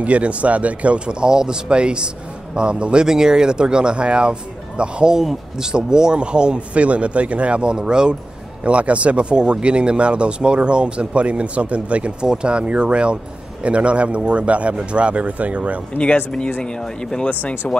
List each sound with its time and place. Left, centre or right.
0.0 s speech: right
5.1 s speech: centre; by 15.8 s right
16.6 s speech: centre
17.3 s speech: left